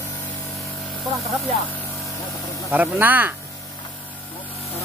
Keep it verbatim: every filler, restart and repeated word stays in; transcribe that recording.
Kurang kerap ya. Karep nak.